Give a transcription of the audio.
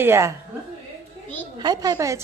야, 하이파이브.